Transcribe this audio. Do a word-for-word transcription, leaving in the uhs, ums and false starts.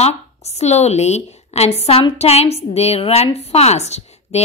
Walk slowly and sometimes they run fast. They